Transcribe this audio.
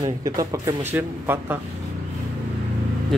Nih, kita pakai mesin 4 tak.